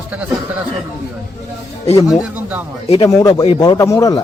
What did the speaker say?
টাকা 60 টাকা সব বিক্রি হয়। এই যে যেরকম দাম হয়। এটা মৌরা, এই বড়টা মৌরালা।